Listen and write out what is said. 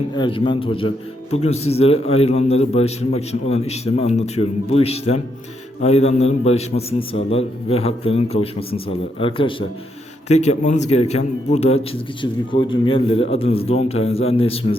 Ercüment Hoca. Bugün sizlere ayrılanları barıştırmak için olan işlemi anlatıyorum. Bu işlem ayrılanların barışmasını sağlar ve haklarının kavuşmasını sağlar. Arkadaşlar, tek yapmanız gereken burada çizgi çizgi koyduğum yerlere adınızı, doğum tarihinizi, anne isminizi,